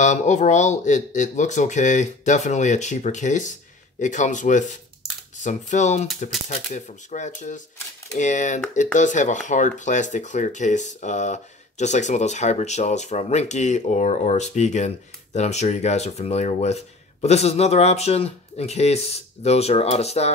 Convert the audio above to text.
Overall, it looks okay. Definitely a cheaper case. It comes with some film to protect it from scratches, and it does have a hard plastic clear case, just like some of those hybrid shells from Ringke or Spigen that I'm sure you guys are familiar with. But this is another option in case those are out of stock.